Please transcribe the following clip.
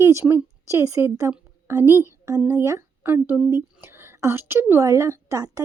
Engagement చేసేద్దాం అని అన్నయ్య అంటుంది. అర్జున్ వాళ్ళ తాతయ్య.